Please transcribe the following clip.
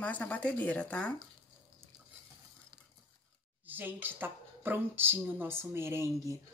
Mais na batedeira, tá? Gente, tá prontinho o nosso merengue.